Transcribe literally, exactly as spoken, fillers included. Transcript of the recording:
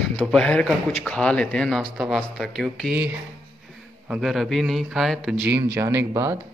दोपहर का कुछ खा लेते हैं, नाश्ता वास्ता, क्योंकि अगर अभी नहीं खाए तो जिम जाने के बाद।